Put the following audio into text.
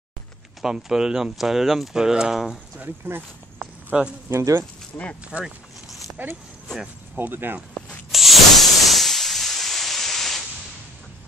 Bum ba dum ba dum ba dum. Ready? Come here. Really? You gonna do it? Come here. Hurry. Ready? Yeah. Hold it down.